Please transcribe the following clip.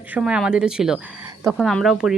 সময় আমাদেরও ছিল, তখন আমরাও পড়ি।